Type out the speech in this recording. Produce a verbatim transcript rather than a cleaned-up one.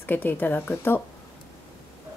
つけていただくと。